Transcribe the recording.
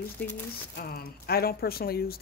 Use these. I don't personally use